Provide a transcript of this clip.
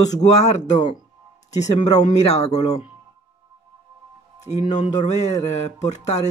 Sguardo ti sembrò un miracolo il non dover portare.